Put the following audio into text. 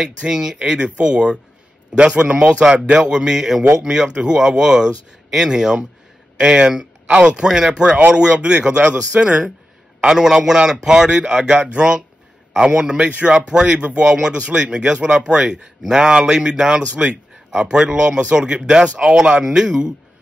1984. That's when the Most High dealt with me and woke me up to who I was in him. And I was praying that prayer all the way up to then, because as a sinner, I know when I went out and partied, I got drunk. I wanted to make sure I prayed before I went to sleep. And guess what I prayed? Now I lay me down to sleep. I pray the Lord my soul to get. That's all I knew.